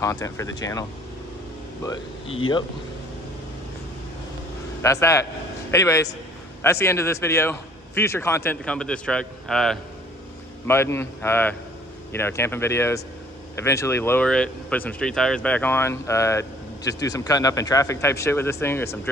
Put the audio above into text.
Content for the channel. But yep, that's that. Anyways, that's the end of this video. Future content to come with this truck. Mudding, you know, camping videos. Eventually lower it, put some street tires back on, just do some cutting up in traffic type shit with this thing, or some